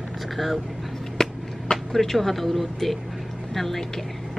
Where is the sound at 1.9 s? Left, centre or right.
Centre.